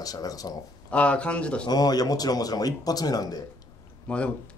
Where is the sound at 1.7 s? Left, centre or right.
Left.